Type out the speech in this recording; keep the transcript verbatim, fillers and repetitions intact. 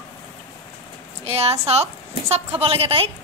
এয়া চাওক, চব খাব লাগে তাইক।